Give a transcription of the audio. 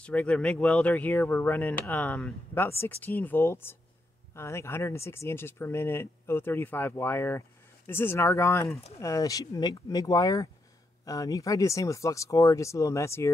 Just a regular MIG welder here. We're running about 16 volts, I think 160 inches per minute, 035 wire. This is an argon MIG wire. You can probably do the same with Fluxcore, just a little messier.